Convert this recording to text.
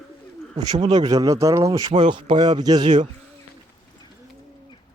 Uçumu da güzel. Daralan uçma yok. Bayağı bir geziyor.